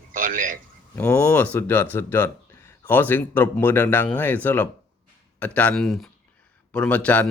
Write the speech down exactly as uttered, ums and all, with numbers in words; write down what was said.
ตอนแรก โอ้สุดยอดสุดยอด ขอเสียงตบมือดัง ๆ ให้สำหรับ อาจารย์ ปรมาจารย์